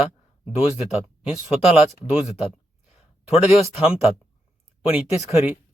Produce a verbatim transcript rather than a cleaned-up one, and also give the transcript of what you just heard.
दोष देतात, म्हणजे स्वतःलाच दोष देतात. थोडे दिवस थांबतात, पण इथेच खरी.